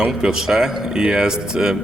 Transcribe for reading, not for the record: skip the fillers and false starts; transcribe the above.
Piotrze, jest